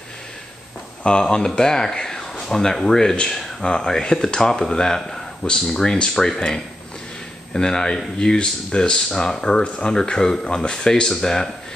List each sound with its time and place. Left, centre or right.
1.2 s speech: centre
9.6 s speech: left; by 11.5 s centre